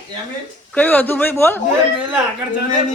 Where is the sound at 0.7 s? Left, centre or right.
Centre.